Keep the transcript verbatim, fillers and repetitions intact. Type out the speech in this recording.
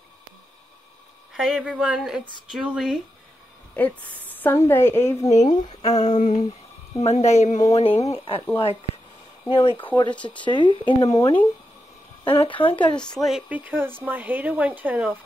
Hey everyone, it's Julie. It's Sunday evening, um, Monday morning at like nearly quarter to two in the morning, and I can't go to sleep because my heater won't turn off.